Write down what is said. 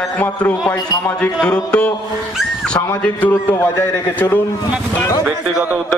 একমাত্র উপায় সামাজিক দূরত্ব। সামাজিক দূরত্ব বজায় রেখে চলুন। ব্যক্তিগত উদ্যোগ।